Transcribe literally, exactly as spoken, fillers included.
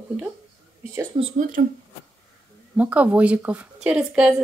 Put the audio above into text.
Да? И сейчас мы смотрим маковозиков. Че рассказывай?